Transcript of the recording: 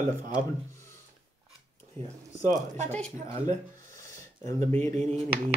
Alle Farben. Hier. So, ich habe die alle.